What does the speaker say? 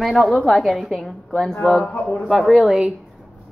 May not look like anything, Glenn's vlog, but really.